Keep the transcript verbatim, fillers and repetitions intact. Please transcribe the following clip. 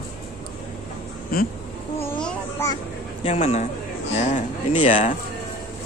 Hmm? Yang mana? Ya, ini ya.